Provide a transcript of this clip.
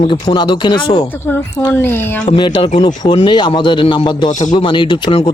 তুমি কি ফোন আদৌ কিনেছো? আমার তো কোনো ফোন নেই। মেয়েটার কোনো ফোন নেই। আমাদের নাম্বার দেওয়া থাকবে, মানে ইউটিউব চ্যানেল।